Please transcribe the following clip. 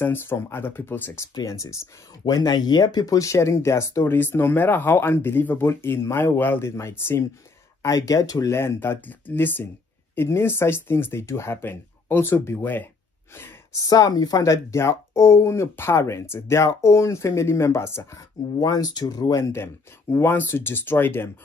From other people's experiences. When I hear people sharing their stories, no matter how unbelievable in my world it might seem, I get to learn that, listen, it means such things, they do happen. Also beware. Some, you find that their own parents, their own family members wants to ruin them, wants to destroy them,